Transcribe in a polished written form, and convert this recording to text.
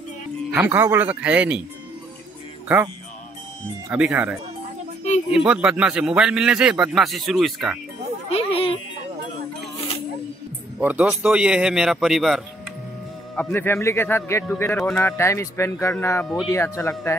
हम खाओ बोला तो खाया ही नहीं। खाओ। अभी खा रहा है। ये बहुत बदमाश है, मोबाइल मिलने से बदमाशी शुरू इसका। और दोस्तों, ये है मेरा परिवार। अपने फैमिली के साथ गेट टुगेदर होना, टाइम स्पेंड करना बहुत ही अच्छा लगता है।